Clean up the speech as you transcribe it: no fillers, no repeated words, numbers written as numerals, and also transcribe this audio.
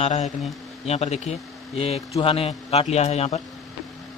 आ रहा है कि नहीं। यहाँ पर देखिए, ये एक चूहा ने काट लिया है यहाँ पर।